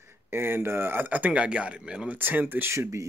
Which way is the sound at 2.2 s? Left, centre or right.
Right.